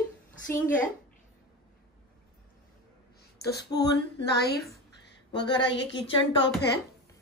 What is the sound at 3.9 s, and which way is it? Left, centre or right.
Speech, left.